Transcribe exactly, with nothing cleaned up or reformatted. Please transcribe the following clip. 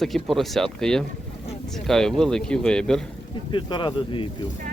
Такі поросятка є. Цікавий великий вибір. Від півтора до дві і пів.